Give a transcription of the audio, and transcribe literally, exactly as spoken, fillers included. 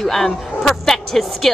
Um, perfect his skill.